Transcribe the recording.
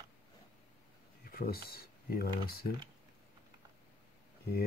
B 플러스 B 마이너스 1.